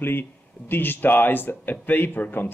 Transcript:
Digitized a paper content.